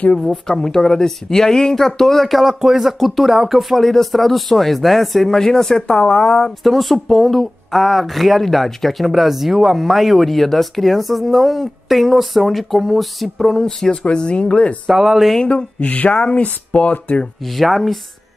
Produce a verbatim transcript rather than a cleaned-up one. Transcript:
Que eu vou ficar muito agradecido. E aí entra toda aquela coisa cultural que eu falei das traduções, né? Você imagina você tá lá, estamos supondo a realidade, que aqui no Brasil a maioria das crianças não tem noção de como se pronuncia as coisas em inglês. Tá lá lendo James Potter, James.